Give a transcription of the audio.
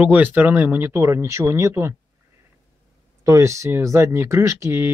Другой стороны монитора ничего нету. То есть задние крышки.